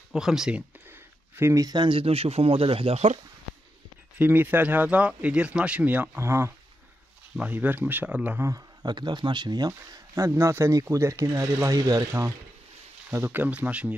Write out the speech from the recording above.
وخمسين. في مثال نزيدو نشوفو موديل واحد آخر. في مثال هذا يدير 1200، ها الله يبارك ما شاء الله، ها هكذا 1200. عندنا ثاني couleur كيما هذه الله يبارك، ها هذو كامل 1200.